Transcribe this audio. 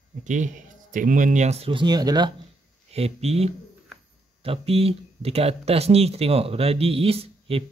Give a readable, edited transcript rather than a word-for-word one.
Okey, statement yang seterusnya adalah happy. Tapi dekat atas ni kita tengok Radi is happy.